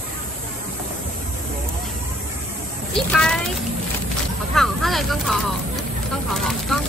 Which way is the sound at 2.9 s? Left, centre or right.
Centre.